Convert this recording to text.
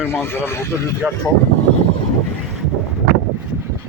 Manzaralı burada rüzgar çok.